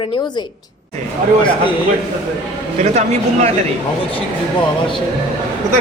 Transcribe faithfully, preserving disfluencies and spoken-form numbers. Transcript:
News eight. তাহলে তো আমি বলবো না। ভগৎ সিং যুব আবাসে। কোথায়?